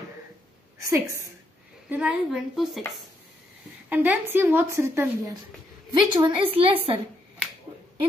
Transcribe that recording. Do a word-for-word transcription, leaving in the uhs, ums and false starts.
six. Then I went to six. And then see what's written here. Which one is lesser? In